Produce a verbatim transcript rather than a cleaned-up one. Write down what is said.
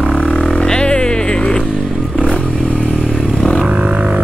Hey!